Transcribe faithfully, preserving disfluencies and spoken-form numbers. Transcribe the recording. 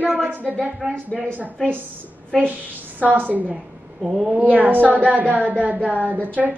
You know what's the difference? There is a fish fish sauce in there. Oh. Yeah, so the the the the, the turkey.